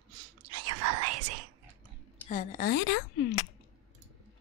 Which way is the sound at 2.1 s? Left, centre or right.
Left.